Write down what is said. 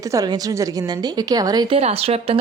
తొలగించడం జరిగిందండి. ఇక ఎవరైతే రాష్ట్ర వ్యాప్తంగా